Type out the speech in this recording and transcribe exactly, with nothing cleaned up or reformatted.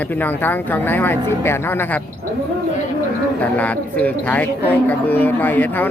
พี่น้องทางช่องนายห้อยสี่แปดเท่านะครับ ตลาดซื้อขายโคกระบือร้อยเอ็ดเท่า